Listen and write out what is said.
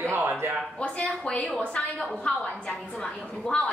6号玩家。我先回我上一个5号玩家，你是吗？有5号玩。